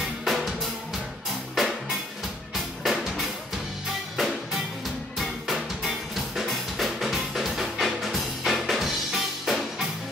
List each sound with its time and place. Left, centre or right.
0.0 s music: centre